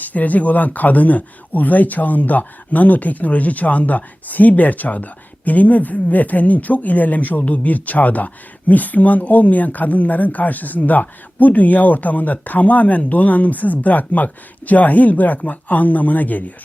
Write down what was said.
Yetiştirecek olan kadını uzay çağında, nanoteknoloji çağında, siber çağda, bilimi ve fennin çok ilerlemiş olduğu bir çağda, Müslüman olmayan kadınların karşısında bu dünya ortamında tamamen donanımsız bırakmak, cahil bırakmak anlamına geliyor.